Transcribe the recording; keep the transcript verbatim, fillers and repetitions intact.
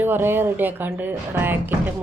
കുറേ റെഡിയാക്കാണ്ട് റാക്കിന്റെ.